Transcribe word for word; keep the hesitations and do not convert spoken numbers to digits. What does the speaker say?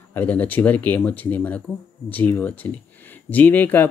ఆ విధంగా చివరికి ఏమొచ్చింది మనకు? జీవి వచ్చింది. జీవే కాకుండా.